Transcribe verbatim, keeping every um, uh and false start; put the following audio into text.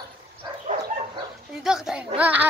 دي ضغطة يا جماعة.